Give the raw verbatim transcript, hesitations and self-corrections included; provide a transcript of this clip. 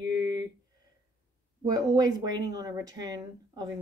You were always waiting on a return of